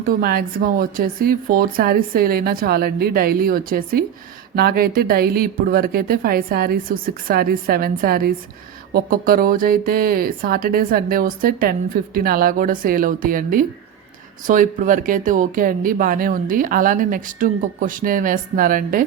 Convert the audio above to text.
To maximum వచ్చేసి 4 saris sale అయినా చాలండి డైలీ వచ్చేసి. నాకైతే డైలీ ఇప్పుడు వరకు అయితే 5 శారీస్, 6 శారీస్, 7 శారీస్, ఒక్కొక్క రోజు అయితే సాటర్డే సండే వస్తే 10, 15 అలా కూడా సేల్ అవుతాయండి. సో ఇప్పుడు వరకు అయితే ఓకే అండి, బాగానే ఉంది. అలానే నెక్స్ట్ ఇంకొక క్వశ్చన్ ఏం వేస్తున్నారంటే,